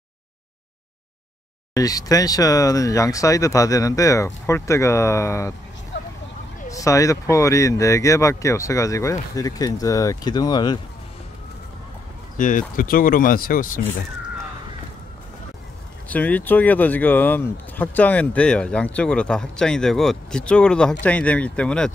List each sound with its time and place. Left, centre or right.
1.7 s speech: centre
6.7 s speech: centre
12.4 s speech: left
16.1 s speech: centre